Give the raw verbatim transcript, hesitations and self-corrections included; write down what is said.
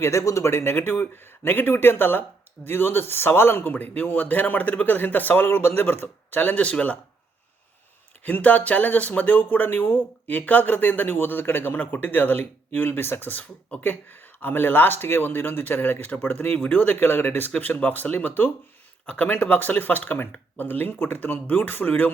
ಎದೆಗುಂದಬೇಡಿ. Negative negativity ಅಂತಲ್ಲ, ಇದೊಂದು ಸವಾಲು ಅನ್ಕೊಂಬಿಡಿ. ನೀವು ಅಧ್ಯಯನ ಮಾಡ್ತಿರ್ಬೇಕಾದ್ರೆ ಇಂಥ ಸವಾಲುಗಳು ಬಂದೇ ಬರ್ತವೆ, ಚಾಲೆಂಜಸ್ ಇವೆಲ್ಲ. ಇಂಥ ಚಾಲೆಂಜಸ್ ಮಧ್ಯೆಯೂ ಕೂಡ ನೀವು ಏಕಾಗ್ರತೆಯಿಂದ ನೀವು ಓದೋದ ಕಡೆ ಗಮನ ಕೊಟ್ಟಿದ್ದೆ ಅದಲ್ಲಿ you will be successful, okay? ಆಮೇಲೆ ಲಾಸ್ಟ್ಗೆ ಒಂದು ಇನ್ನೊಂದು ವಿಚಾರ ಹೇಳೋಕ್ಕೆ ಇಷ್ಟಪಡ್ತೀನಿ. ಈ ವಿಡಿಯೋದ ಕೆಳಗಡೆ ಡಿಸ್ಕ್ರಿಪ್ಷನ್ ಬಾಕ್ಸಲ್ಲಿ ಮತ್ತು ಆ ಕಮೆಂಟ್ ಬಾಕ್ಸಲ್ಲಿ ಫಸ್ಟ್ ಕಮೆಂಟ್ ಒಂದು ಲಿಂಕ್ ಕೊಟ್ಟಿರ್ತೀನಿ, ಒಂದು ಬ್ಯೂಟಿಫುಲ್ ವಿಡಿಯೋ.